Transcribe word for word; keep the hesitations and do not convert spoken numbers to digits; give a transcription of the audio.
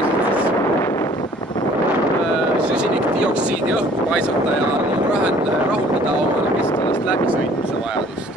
Süsinikdioksiidi õhku paisuta ja rahuldada oma kesklinnast läbisõitmise vajadust.